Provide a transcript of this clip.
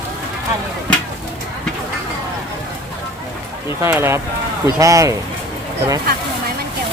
มีไส้อะไรครับกุยช่ายใช่ไหม ผักหน่อไม้มันแก้ว